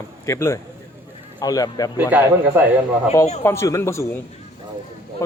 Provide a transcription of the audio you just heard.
เก็บเลย เอาแบบด่วน ปีกายเพิ่นก็ใส่กันบ่ครับ เพราะความชื้นมันบ่สูง